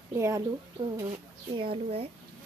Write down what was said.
एह् आलू ऐ।